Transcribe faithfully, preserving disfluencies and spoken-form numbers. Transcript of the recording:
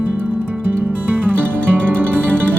(no speech)